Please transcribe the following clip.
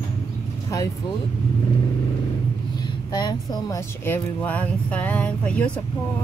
Thai food. Thanks so much, everyone. Thanks for your support.